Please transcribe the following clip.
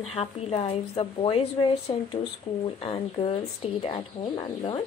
Happy lives. The boys were sent to school and girls stayed at home and learned.